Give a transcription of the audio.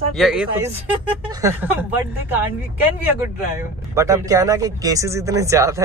या ये But they can be a good driver. But अब क्या ना कि केसेस इतने ज्यादा।